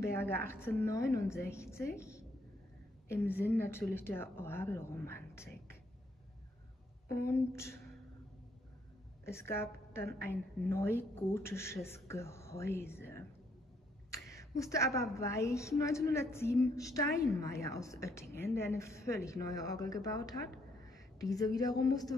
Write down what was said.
Berger 1869, im Sinn natürlich der Orgelromantik. Und es gab dann ein neugotisches Gehäuse. Musste aber weichen 1907 Steinmeyer aus Oettingen, der eine völlig neue Orgel gebaut hat. Diese wiederum musste